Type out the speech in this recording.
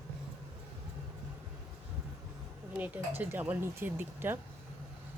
এখানে এটা হচ্ছে জামার নিচের দিকটা।